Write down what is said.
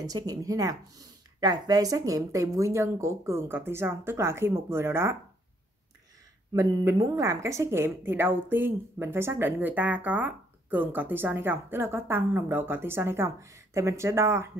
Xét nghiệm như thế nào? Rồi, về xét nghiệm tìm nguyên nhân của cường cortisol, tức là khi một người nào đó mình muốn làm các xét nghiệm thì đầu tiên mình phải xác định người ta có cường cortisol hay không, tức là có tăng nồng độ cortisol hay không. Thì mình sẽ đo.